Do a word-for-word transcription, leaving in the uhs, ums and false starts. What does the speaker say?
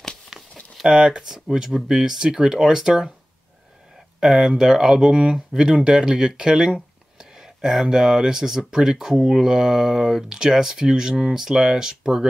Acts, which would be Secret Oyster and their album Vidunderlige Kælling. And uh, this is a pretty cool uh, jazz fusion slash progressive.